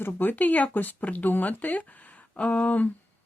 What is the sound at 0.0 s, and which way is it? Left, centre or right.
Speech, left.